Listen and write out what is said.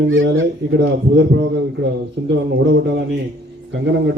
చేయాలి, ఇక్కడ పూదరి ప్రభాకర్ ఇక్కడ సునీత వాళ్ళని ఓడగొట్టాలని కంకణం.